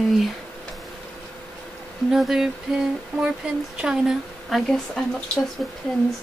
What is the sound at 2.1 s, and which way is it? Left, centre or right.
Speech, centre.